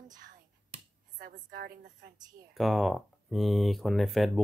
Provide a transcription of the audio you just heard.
ก็มีคนใน Facebook